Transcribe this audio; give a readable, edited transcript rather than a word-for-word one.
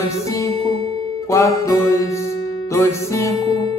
5, 4, 2, 2, 5.